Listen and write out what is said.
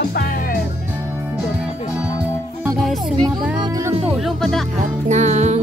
Sumabay, sumabay. Tulong-tulong pa da. At nang.